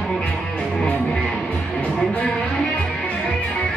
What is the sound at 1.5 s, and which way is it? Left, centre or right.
Music, left.